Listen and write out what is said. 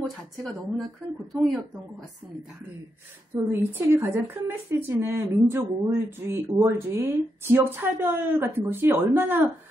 것 자체가 너무나 큰 고통이었던 것 같습니다. 네. 저는 이 책의 가장 큰 메시지는 민족 우월주의, 지역 차별 같은 것이 얼마나